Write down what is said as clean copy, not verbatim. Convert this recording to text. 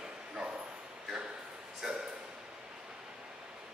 No. Here. Sit.